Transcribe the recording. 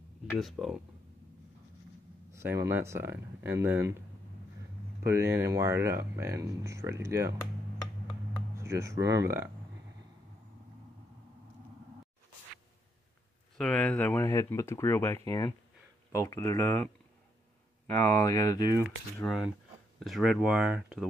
This bolt. Same on that side. And then put it in and wire it up, and it's ready to go. So just remember that. So as I went ahead and put the grill back in, bolted it up. Now all I gotta do is run this red wire to the